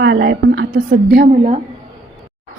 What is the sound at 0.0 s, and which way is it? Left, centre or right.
A woman's voice, right.